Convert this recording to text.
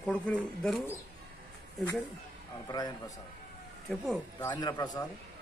కొడుకులు ఇద్దరు ఏం పేరు? రాజేంద్ర ప్రసాద్. చెప్పు. రాజేంద్ర ప్రసాద్.